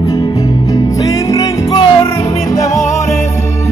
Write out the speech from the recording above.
Sin rencor ni temores.